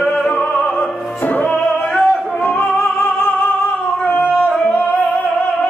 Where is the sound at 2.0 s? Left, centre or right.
Centre.